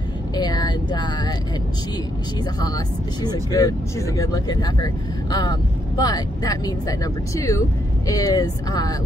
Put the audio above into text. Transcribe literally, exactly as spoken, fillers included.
And uh, and she she's a hoss. She's a good, good she's a good looking heifer. Um, but that means that number two is uh,